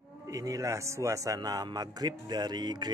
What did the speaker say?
Inilah suasana maghrib dari